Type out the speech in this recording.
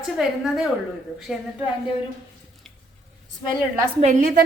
വരുന്നതേ ഉള്ളൂ ഇത്. പക്ഷെ എന്നിട്ടും അതിന്റെ ഒരു സ്മെല്ലുണ്ട്. ആ സ്മെല്ലിൽ തന്നെ.